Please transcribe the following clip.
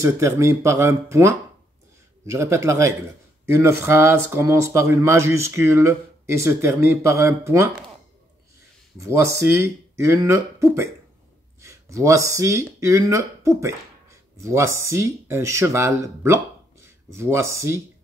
Se termine par un point. Je répète la règle. Une phrase commence par une majuscule et se termine par un point. Voici une poupée. Voici une poupée. Voici un cheval blanc. Voici.